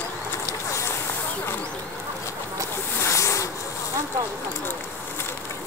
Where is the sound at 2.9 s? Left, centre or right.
Left.